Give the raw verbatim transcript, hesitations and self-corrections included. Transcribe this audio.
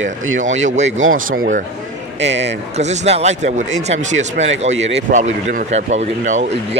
You know, on your way going somewhere. And because it's not like that. With anytime you see a Hispanic, oh yeah, they probably the Democrat, Republican. No, you